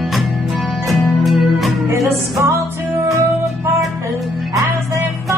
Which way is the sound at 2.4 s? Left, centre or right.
Right.